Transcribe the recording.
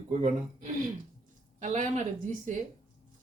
কইবা না? আল্লাহ আমারে দিছে।